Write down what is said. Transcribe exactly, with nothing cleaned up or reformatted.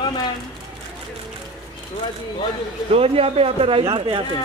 दुआ जी यहाँ पे, यहाँ पे राइट यहाँ पे, यहाँ पे।